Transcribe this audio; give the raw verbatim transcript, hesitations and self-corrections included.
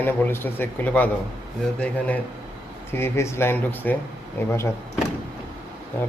ভোল্টেজটা চেক করলে পাওয়া যাবো, যেহেতু এখানে three phase line ঢুকছে এই বাসার। তাহলে।